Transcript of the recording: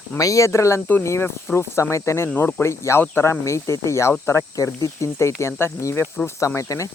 ಮೈಯದ್ರಲ್ಲಂತೂ ನೀವೇ ಪ್ರೂಫ್ ಸಮೇತನೇ ನೋಡ್ಕೊಳ್ಳಿ, ಯಾವ ಥರ ಮೇಯ್ತೈತೆ, ಯಾವ ಥರ ಕೆರ್ದಿ ತಿಂತೈತೆ ಅಂತ ನೀವೇ ಪ್ರೂಫ್ ಸಮೇತನೇ.